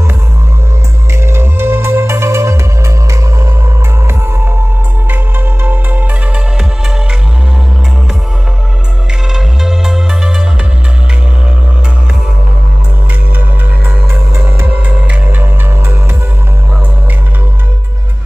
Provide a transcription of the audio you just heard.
(no speech)